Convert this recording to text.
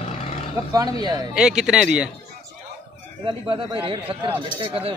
गब्बन भी है। ये कितने दी है? अली बादल भाई रेट 70-75 करदे।